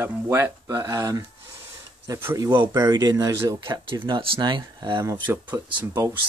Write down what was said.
Up and wet, but they're pretty well buried in, those little captive nuts now. Obviously I've put some bolts